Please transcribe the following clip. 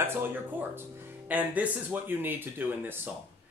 That's all your chords. And this is what you need to do in this song.